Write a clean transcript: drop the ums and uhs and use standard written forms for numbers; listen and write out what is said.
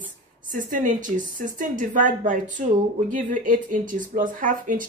16 inches. 16 divided by 2 will give you 8 inches plus half inch.